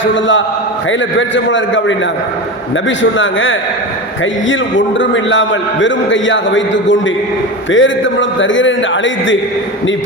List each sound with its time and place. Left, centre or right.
0.0 s a man's voice: left
1.5 s a man's voice: left
3.0 s a man's voice: left